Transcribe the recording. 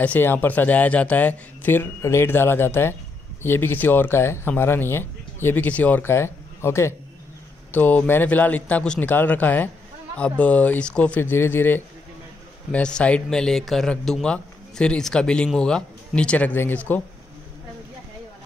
ऐसे यहाँ पर सजाया जाता है, फिर रेट डाला जाता है। ये भी किसी और का है, हमारा नहीं है, ये भी किसी और का है। ओके, तो मैंने फ़िलहाल इतना कुछ निकाल रखा है। अब इसको फिर धीरे धीरे मैं साइड में लेकर रख दूँगा, फिर इसका बिलिंग होगा, नीचे रख देंगे इसको।